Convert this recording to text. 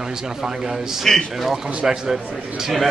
He's going to find guys, and it all comes back to that team.